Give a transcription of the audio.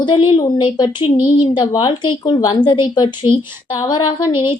முதலில் உன்னை பற்றி, நீ இந்த வாழ்க்கைக்குள் வந்ததை பற்றி தவறாக நினைத்து.